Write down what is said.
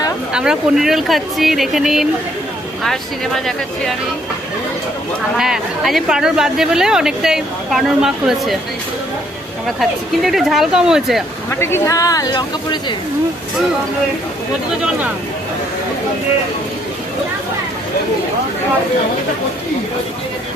আমরা পনির রোল খাচ্ছি, দেখে নিন। আর সিনেমা দেখাচ্ছি আমি। হ্যাঁ, আজ প্রাণর বার্থডে বলে অনেকটাই প্রাণর মা করেছে, আমরা খাচ্ছি, কিন্তু একটু ঝাল কম হয়েছে। আমারটা কি ঝাল, লঙ্কা পড়েছে। না।